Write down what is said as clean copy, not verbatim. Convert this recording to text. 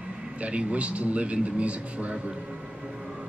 That he wished to live in the music forever.